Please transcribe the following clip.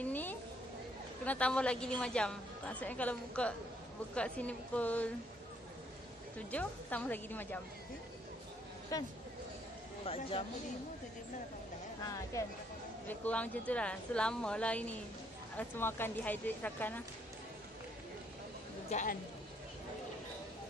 Ini kena tambah lagi 5 jam. Maksudnya kalau buka sini pukul 7, tambah lagi 5 jam. Kan? 4 jam. 5, 17, 18. Ha, kan? Lebih kurang macam tu lah. So lama lah ini. Semua akan dehydrate akan lah. Dugaan.